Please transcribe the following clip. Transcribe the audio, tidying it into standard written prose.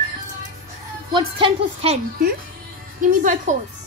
What's 10 plus 10? Hmm? Give me both paws.